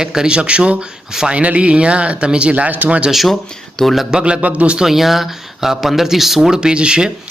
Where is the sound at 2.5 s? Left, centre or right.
Right.